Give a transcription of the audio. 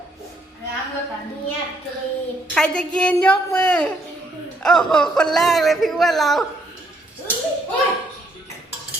ล้างด้วยกัน เงียบกริบ ใครจะกินยกมือ โอ้โห คนแรกเลยพี่อ้วนเรา โอ้ย